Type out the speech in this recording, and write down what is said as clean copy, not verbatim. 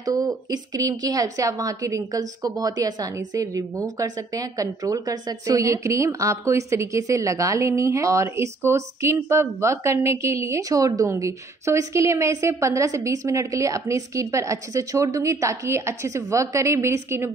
तो इस क्रीम की हेल्प से आप वहाँ की रिंकल्स को बहुत ही आसानी से रिमूव कर सकते हैं, कंट्रोल कर सकते हैं। ये क्रीम आपको इस तरीके से लगा लेनी है और इसको स्किन पर वर्क करने के लिए छोड़ दूंगी। इसके लिए मैं इसे 15 से 20 मिनट के लिए अपनी स्किन पर अच्छे से छोड़ दूंगी ताकि ये अच्छे से वर्क करे, मेरी स्किन में।